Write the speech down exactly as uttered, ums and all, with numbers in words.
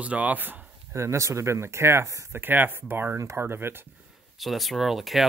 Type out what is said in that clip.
Off, and then this would have been the calf, the calf barn part of it. So that's where all the calves.